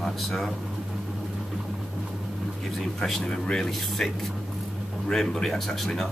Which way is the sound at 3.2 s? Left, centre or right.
Centre.